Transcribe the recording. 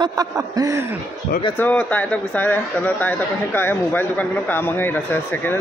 Odokké so taito gísayé, tolo taito kosin kayé mobile dukan kono kamangai ida sé second hand.